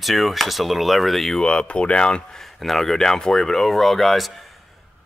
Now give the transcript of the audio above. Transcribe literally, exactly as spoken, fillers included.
Two, it's just a little lever that you uh, pull down, and that'll go down for you. But overall, guys,